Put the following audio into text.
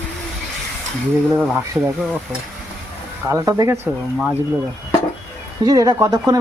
জিরেগুলো এবার ভাসছে দেখো, ওহো কালারটা দেখেছো মাছগুলো দেখো। বুঝলি এটা কতক্ষণে?